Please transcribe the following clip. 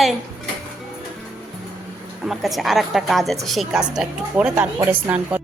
আমার কাছে আর একটা কাজ আছে, সেই কাজটা একটু করে তারপরে স্নান কর।